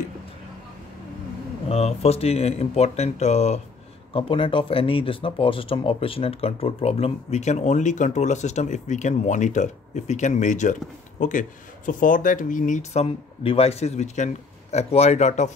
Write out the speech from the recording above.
First important component of any this power system operation and control problem. We can only control a system if we can monitor, if we can measure. Okay, so for that we need some devices which can acquire data.